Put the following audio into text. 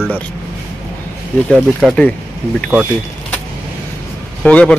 ये क्या बिटकाटी, बिटकॉटी हो गया।